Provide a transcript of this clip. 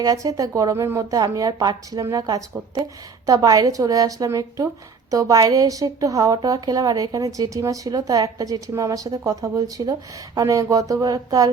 গেছে। তা গরমের মধ্যে আমি আর পারছিলাম না কাজ করতে, তা বাইরে চলে আসলাম একটু। তো বাইরে এসে একটু হাওয়া টাওয়া খেলাম। আর এখানে জেঠিমা ছিল, তা একটা জেঠিমা আমার সাথে কথা বলছিল, মানে গতকাল।